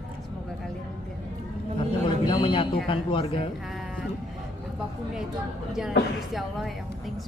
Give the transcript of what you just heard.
Semoga kalian juga nanti Artinya boleh bilang menyatukan keluarga. Sehat. Apapun ya itu jalan Gusti Allah, yang penting.